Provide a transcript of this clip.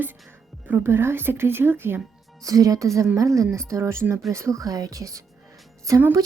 Пробирався крізь гілки. Звірята завмерли, насторожено прислухаючись. Це, мабуть,